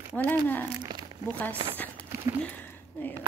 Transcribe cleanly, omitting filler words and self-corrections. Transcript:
Wala na. Bukas. Ayun.